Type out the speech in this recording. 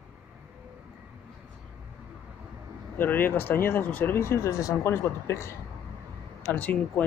Herrería Castañeda, sus servicios desde San Juan Ixhuatepec al